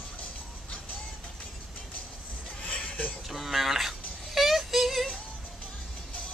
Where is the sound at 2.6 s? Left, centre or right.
Left.